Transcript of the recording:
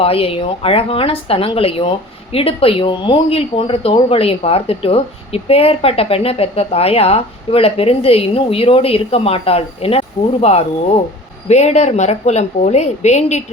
வாயையும் அழகான ஸ்தனங்களையும் இடுப்பையும் மூங்கில் போன்ற தோள்களையும் பார்த்துட்டு இப்பேற்பட்ட பெண்ணை பெத்த தாயா இவளை பிரிந்து இன்னும் உயிரோடு இருக்க மாட்டாள் என கூறுவாரோ? வேடர் மரக்குலம் போலே வேண்டிற்று.